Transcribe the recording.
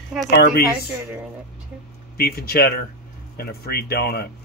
It has a dehydrator in it, too. Beef and cheddar and a free donut.